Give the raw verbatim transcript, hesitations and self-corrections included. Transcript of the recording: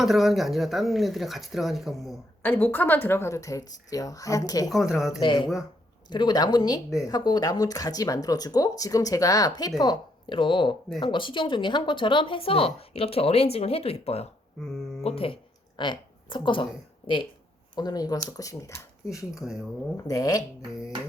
들어가는 게 아니라 다른 애들이랑 같이 들어가니까 뭐. 아니, 목화만 들어가도 되죠. 하얗게. 아, 모- 목화만 들어가도 네. 된다고요? 그리고 나뭇잎 네. 하고 나무 가지 만들어주고 지금 제가 페이퍼로 네. 한 거 식용종이 한 것처럼 해서 이렇게 arranging을 해도 예뻐요. 음, 꽃에 네, 섞어서. 네. 네. 오늘은 이걸로 끝입니다. 끝인가요? 네. 네.